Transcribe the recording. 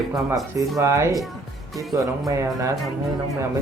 ความอับชื้นไว้ที่ตัวน้องแมวนะทำให้น้องแมวไม่